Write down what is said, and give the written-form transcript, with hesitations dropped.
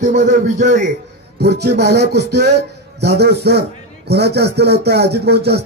मध्ये विजय. पुढची महिला कुस्ती जाधव सर कोणाच्या हस्ते लावताय? अजित भाऊच्या.